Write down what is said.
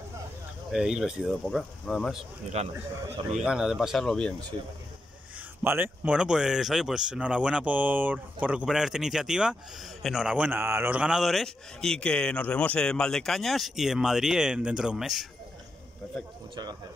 Ir vestido de época, nada más. Y ganas de pasarlo bien. Y ganas de pasarlo bien, sí. Vale, bueno, pues oye, pues enhorabuena por recuperar esta iniciativa, enhorabuena a los ganadores y que nos vemos en Valdecañas y en Madrid dentro de un mes. Perfecto. Muchas gracias.